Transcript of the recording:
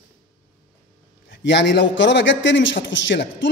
يعني لو الكهرباء جت تاني مش هتخش لك. طول.